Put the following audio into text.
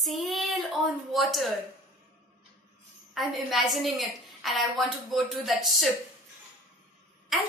Sail on water. I'm imagining it and I want to go to that ship. And